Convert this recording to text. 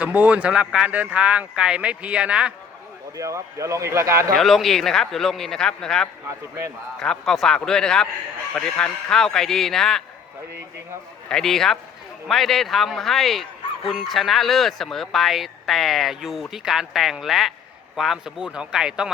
สมบูรณ์สำหรับการเดินทางไก่ไม่เพลียนะ ตัวเดียวครับ เดี๋ยวลงอีกรายการครับ เดี๋ยวลงอีกนะครับ เดี๋ยวลงอีกนะครับนะครับ 50เมตร ครับก็ฝากด้วยนะครับผลิตภัณฑ์ข้าวไก่ดีนะฮะ ใช้ดีจริงๆครับ ไก่ดีครับ ไม่ได้ทำให้คุณชนะเลิศเสมอไป แต่อยู่ที่การแต่งและความสมบูรณ์ของไก่ต้อง